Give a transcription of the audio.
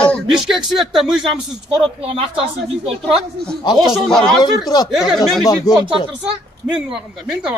Бишкек Светте мыйзамсыз коротулган акчасы финпол турат. Ошону азыр эгер мени финпол чакырса, менин убагымда мен да.